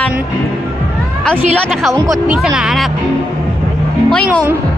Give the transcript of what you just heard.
เอาชีวิตรอดจากเขาวงกตปริศนานะครับ โอ้ยงง